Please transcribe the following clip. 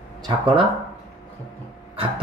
작거나 같다.